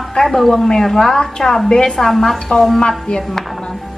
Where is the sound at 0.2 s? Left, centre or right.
Centre.